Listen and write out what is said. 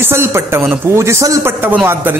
ಪೂಜಿಸಲ್ಪಟ್ಟವನು. ಆದ್ದರಿಂದ.